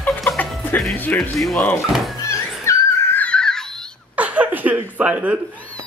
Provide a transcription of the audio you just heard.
I'm pretty sure she won't. Are you excited?